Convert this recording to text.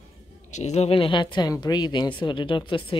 She's having a hard time breathing, so the doctor said.